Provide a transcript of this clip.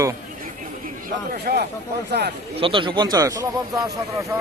1750।